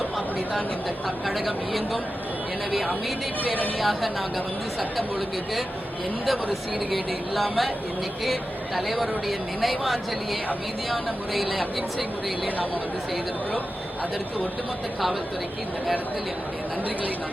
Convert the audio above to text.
அப்படித்தான் இந்த கழகம் இயங்கும். எனவே அமைதி பேரணியாக நாங்கள் சட்டம் ஒழுங்குக்கு எந்த ஒரு சீர்கேடு இல்லாமல் இன்னைக்கு தலைவருடைய நினைவாஞ்சலியை அமைதியான முறையில், அகிம்சை முறையிலே நாம் செய்திருக்கிறோம். அதற்கு ஒட்டுமொத்த காவல்துறைக்கு இந்த நேரத்தில் என்னுடைய நன்றிகளை நான்.